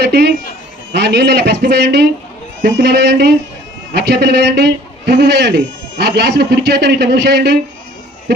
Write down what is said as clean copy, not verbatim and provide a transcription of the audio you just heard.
పెట్టి ఆ నీళ్ళలో పసుపు వేయండి, కుంకుమ వేయండి, అక్షతలు వేయండి, పువ్వు వేయండి. ఆ గ్లాసును కుడి చేతిని ఇట్లా మూసేయండి.